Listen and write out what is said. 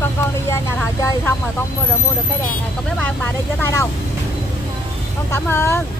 Con đi nhà thờ chơi xong rồi con mua được cái đèn này, con bé ba ông bà đi cho tay đâu. Con cảm ơn.